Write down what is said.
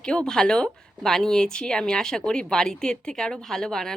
কেউ ভালো বানিয়েছি। আমি আশা করি বাড়িতে এর থেকে আরও ভালো বানানো।